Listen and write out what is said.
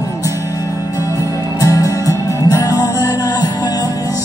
Now that I found.